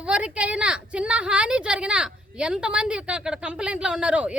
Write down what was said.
ఎవరికైనా చిన్న హాని జరిగినా ఎంతమంది అక్కడ కంప్లైంట్లో ఉన్నారో.